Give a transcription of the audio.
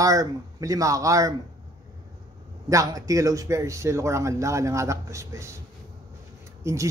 Karm, melim a karm. Ng diak, tirke el ousbech er sel kora ngellak el ngak a dak besbes. In